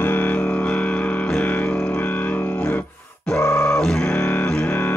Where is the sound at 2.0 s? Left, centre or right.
Left.